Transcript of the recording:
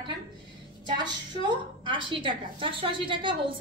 পাঠান। 480 টাকা, 480 টাকা হোলসেল।